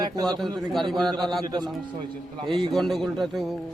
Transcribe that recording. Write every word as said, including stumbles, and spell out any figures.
পোয়াতে তুমি গাড়ি ভাড়াটা লাগতো না। এই গন্ডগোলটা তো।